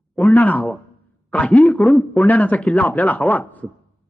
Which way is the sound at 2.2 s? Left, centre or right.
Left.